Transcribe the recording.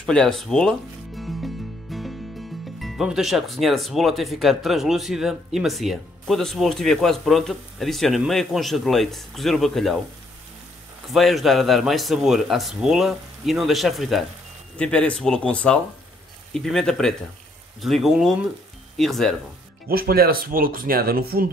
Espalhar a cebola. Vamos deixar cozinhar a cebola até ficar translúcida e macia. Quando a cebola estiver quase pronta, adicione meia concha de leite, cozer o bacalhau, que vai ajudar a dar mais sabor à cebola e não deixar fritar. Tempere a cebola com sal e pimenta preta. Desliga o lume e reservam. Vou espalhar a cebola cozinhada no fundo.